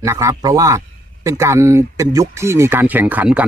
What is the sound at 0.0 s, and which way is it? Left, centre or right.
Speech, centre.